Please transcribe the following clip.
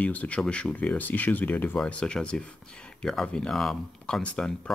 Used to troubleshoot various issues with your device, such as if you're having constant